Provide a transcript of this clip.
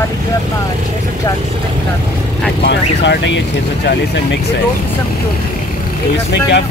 अपना 640 रुपये किलो। अच्छा। 560 है, ये 640 है, मिक्स है। दो किस्म की होती है। तो इसमें क्या?